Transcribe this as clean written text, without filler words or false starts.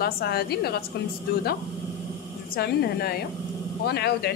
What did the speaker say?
البلاصة هذه اللي غتكون مسدودة جبتها من هنايا وغنعاود.